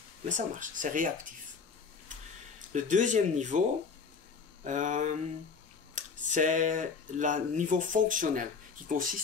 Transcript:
Mais ça marche, c'est réactif. Le deuxième niveau, c'est le niveau fonctionnel, qui consiste